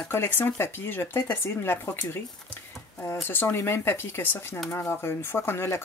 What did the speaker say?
Collection de papiers, je vais peut-être essayer de me la procurer. Ce sont les mêmes papiers que ça finalement. Alors, une fois qu'on a la